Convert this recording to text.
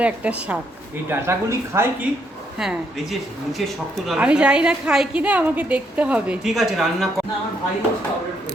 একটা শাক। এই ডাটাগুলি খায় কি? হ্যাঁ। এই যে নিচে শক্ত ডাটা। আমি জানি না খাই কি না, আমাকে দেখতে হবে। ঠিক আছে, রান্না না, আমার ভাই।